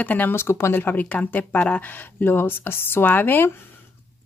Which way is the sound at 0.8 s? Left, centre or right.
Left.